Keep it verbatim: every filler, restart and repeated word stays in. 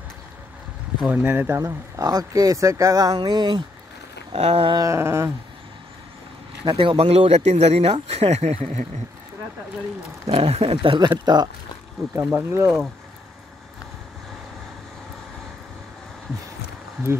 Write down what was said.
Oh, Nan datang tu. Okey, sekarang ni uh, nak tengok banglo Datin Zarina. Teratak Zarina. Teratak. Bukan banglo.